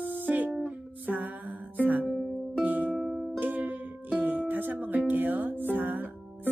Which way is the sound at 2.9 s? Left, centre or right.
Centre.